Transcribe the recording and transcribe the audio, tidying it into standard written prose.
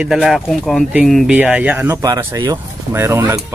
Dala akong kaunting biyaya ano para sa iyo. Mayroong.